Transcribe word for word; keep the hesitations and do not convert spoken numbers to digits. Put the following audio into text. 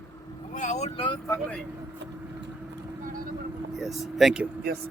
आम्हाला आवडलं, चांगलं आहे. Yes, thank you. Yes.